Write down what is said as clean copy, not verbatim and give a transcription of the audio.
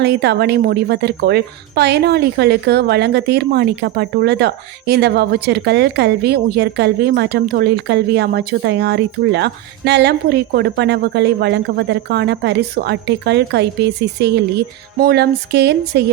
தவணை முடிவதற்குள் பயனாளிகளுக்கு வழங்க தீர்மானிக்கப்பட்டுள்ளது. இந்த வவுச்சர்கள் கல்வி, உயர்கல்வி மற்றும் தொழிற்கல்வி அமைச்சு தயாரித்துள்ள நலம்புரி கொடுப்பனவுகளை வழங்குவதற்கான பரிசு அட்டைகள் கைபேசி செயலி மூலம் ஸ்கேன் செய்ய.